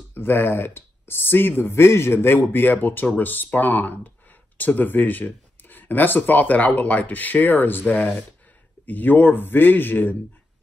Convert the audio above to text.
That see the vision, they will be able to respond to the vision. And that's the thought that I would like to share, is that your vision